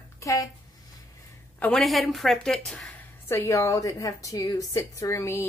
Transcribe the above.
Okay? I went ahead and prepped it so y'all didn't have to sit through me